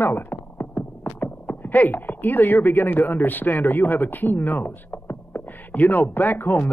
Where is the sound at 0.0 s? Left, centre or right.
Left.